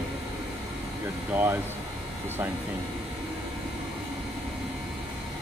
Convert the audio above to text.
You go to dies, it's the same thing.